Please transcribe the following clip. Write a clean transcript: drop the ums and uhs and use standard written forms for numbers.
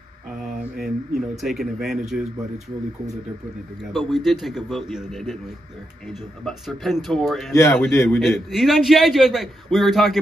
And, you know, taking advantages, but it's really cool that they're putting it together. But we did take a vote the other day, didn't we, there, Angel, about Serpentor? And yeah, we did. He done changed it. We were talking